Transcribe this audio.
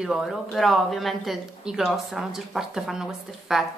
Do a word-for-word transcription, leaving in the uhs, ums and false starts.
Loro, però ovviamente i gloss la maggior parte fanno questo effetto.